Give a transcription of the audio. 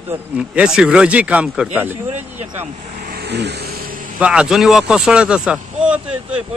हे सिवरेजी काम करताले. सिवरेजीचें काम. अजूनय हो कोसळत आसा. हो, थंय.